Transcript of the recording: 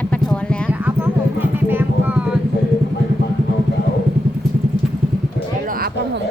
ป้าถอนแล้ว เดี๋ยวเอาผ้าห่มให้แม่แบมก่อน เดี๋ยวเราเอาผ้าห่ม